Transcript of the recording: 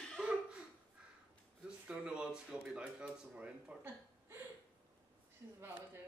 I just don't know what it's gonna be like, that's the worrying part. She's about to do